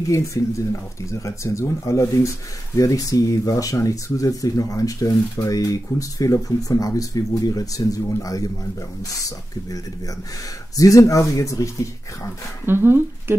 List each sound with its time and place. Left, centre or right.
0.1 s speech: left
10.8 s speech: left
12.6 s speech: right